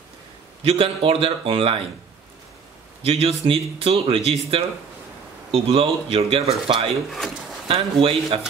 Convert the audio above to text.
You can order online. You just need to register, upload your Gerber file, and wait a